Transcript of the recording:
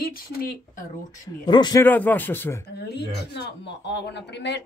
Lični ručni rad. Ručni rad vaše sve. Lično, ovo, na primer,